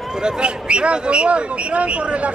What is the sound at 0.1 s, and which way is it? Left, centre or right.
Speech, right.